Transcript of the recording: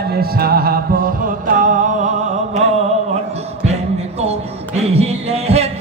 সাবধান, প্রেম করিলে।